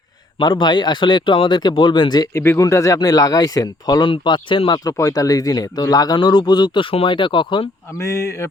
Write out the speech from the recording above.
মারুফ ভাই, আসলে একটু আমাদেরকে বলবেন যে এই বেগুনটা যে আপনি লাগাইছেন, ফলন পাচ্ছেন মাত্র 45 দিনে, তো লাগানোর উপযুক্ত সময়টা কখন? আমি